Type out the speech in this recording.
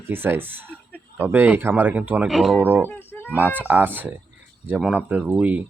কি সাইজ। তবে এই খামারে কিন্তু অনেক বড় বড় মাছ আছে, যেমন আপনার রুই।